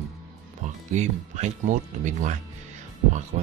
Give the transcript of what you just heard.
hoặc game hack mode ở bên ngoài, hoặc các bạn.